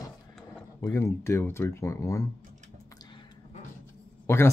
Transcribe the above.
We can deal with 3.1. What can I